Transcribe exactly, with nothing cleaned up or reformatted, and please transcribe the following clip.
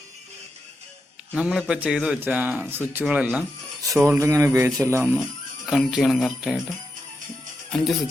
നമ്മളിപ്പോൾ ചെയ്തു വെച്ച സ്വിച്ചുകളെല്ലാം സോൾഡറിങ്ങിന് ഉപയോഗിച്ചെല്ലാം ഒന്ന് കണക്ട് ചെയ്യണം കറക്റ്റായിട്ട്. അഞ്ച് സ്വിച്ച്.